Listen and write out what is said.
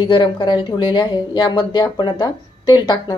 गरम करायला ठेवलेले आहे. यामध्ये आपण आता तेल टाकणार.